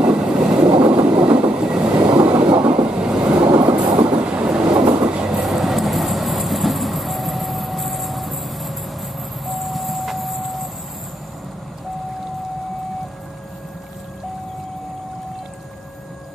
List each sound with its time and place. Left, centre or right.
0.0 s train: centre
4.7 s train: right
5.0 s train: centre
5.3 s train: centre
9.5 s vehicle: centre